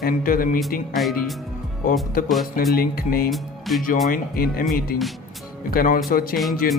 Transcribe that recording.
Enter the meeting ID or the personal link name to join in a meeting. You can also change your